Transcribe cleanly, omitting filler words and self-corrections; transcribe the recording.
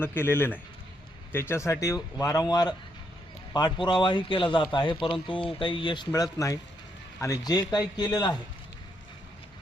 केलेले नाही. त्याच्यासाठी वारंवार पाठपुरावाही केला जात आहे, परंतु काही यश मिळत नाही आणि जे काही केलेलं आहे.